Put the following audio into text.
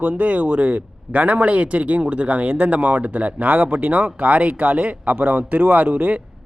வந்து ஒரு கனமழை எச்சரிக்கையும் கொடுத்துருக்காங்க. எந்தெந்த மாவட்டத்தில்? நாகப்பட்டினம், காரைக்கால், அப்புறம் திருவாரூர்,